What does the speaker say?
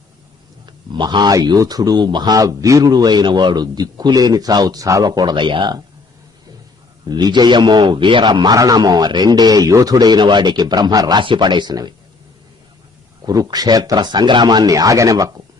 మహాయోధుడు మహావీరుడు అయిన వాడు దిక్కులేని చావు చావకూడదయ్యా. విజయమో వీర మరణమో రెండే యోధుడైన వాడికి బ్రహ్మ రాసి పడేసినవి. కురుక్షేత్ర సంగ్రామాన్ని ఆగనివ్వకు.